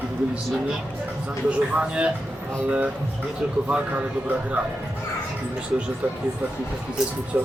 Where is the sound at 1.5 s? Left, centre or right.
Centre.